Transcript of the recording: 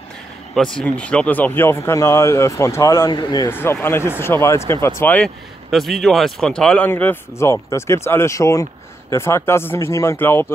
Was ich glaube, das ist auch hier auf dem Kanal Frontalangriff. Nee, es ist auf Anarchistischer Wahrheitskämpfer 2. Das Video heißt Frontalangriff. So, das gibt's alles schon. Der Fakt, dass es nämlich niemand glaubt.